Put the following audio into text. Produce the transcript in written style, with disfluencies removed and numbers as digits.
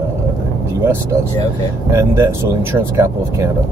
the U.S. does. Yeah, okay. And so the insurance capital of Canada.